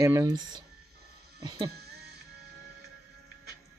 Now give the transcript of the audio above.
Emmons.